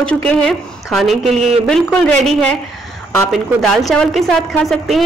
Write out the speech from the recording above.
चुके हैं, खाने के लिए ये बिल्कुल रेडी है। आप इनको दाल चावल के साथ खा सकते हैं।